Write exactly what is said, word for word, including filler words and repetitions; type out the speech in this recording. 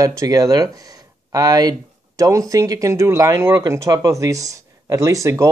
Together. I don't think you can do line work on top of this, at least the gold.